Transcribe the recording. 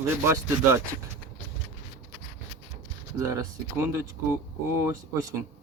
Ви бачите датчик. Зараз, секундочку. Ось, ось він.